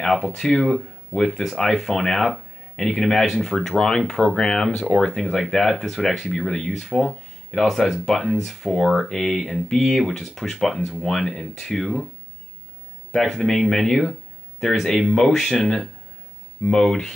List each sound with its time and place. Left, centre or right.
0.0 s speech: centre
3.6 s speech: centre
13.1 s speech: centre